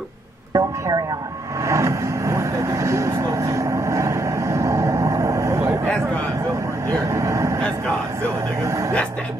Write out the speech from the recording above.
Don't carry on. That nigga move slow too. That's Godzilla right there, nigga. That's Godzilla, nigga. That's that.